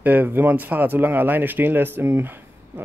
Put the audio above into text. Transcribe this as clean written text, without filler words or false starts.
Wenn man das Fahrrad so lange alleine stehen lässt im